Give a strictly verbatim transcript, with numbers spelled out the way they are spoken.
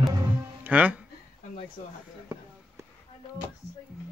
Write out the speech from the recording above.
Huh? I'm like so happy right now. I know.